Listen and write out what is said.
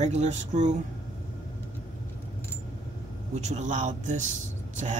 Regular screw, which would allow this to have.